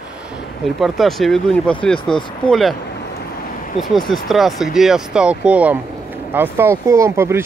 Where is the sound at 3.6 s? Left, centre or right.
Left.